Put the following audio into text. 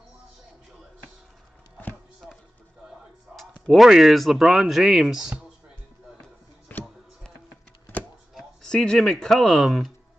Warriors, LeBron James. CJ McCollum.